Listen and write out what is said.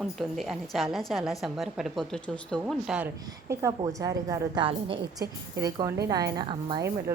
ఉంటుంది అని చాలా చాలా సంబరపడిపోతూ చూస్తూ ఉంటారు. ఇక పూజారి గారు తాళిని ఇచ్చి, ఇదిగోండి నాయన, అమ్మాయి మెడలో.